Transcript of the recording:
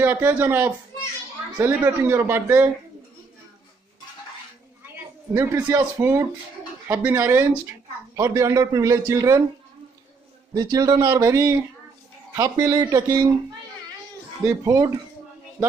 Occasion of celebrating your birthday, nutritious food have been arranged for the underprivileged children. The children are very happily taking the food.